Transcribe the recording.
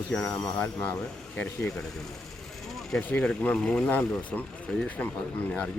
ആ മഹാത്മാവ് ശരശയെ കിടക്കുന്നത്. ശരശയെ കിടക്കുമ്പോൾ മൂന്നാം ദിവസം ശ്രീകൃഷ്ണൻ.